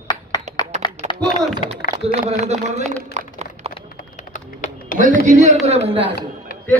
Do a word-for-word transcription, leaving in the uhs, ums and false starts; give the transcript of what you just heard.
को मर्छ? दुर्गा प्रसाद त मर्दैन। मैले क्लियर कुरा भनिरहेको छु।